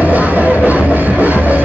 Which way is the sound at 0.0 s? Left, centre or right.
Right.